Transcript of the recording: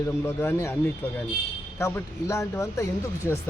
కానీ అన్నిట్లో కానీ. కాబట్టి ఇలాంటివంతా ఎందుకు చేస్తారు?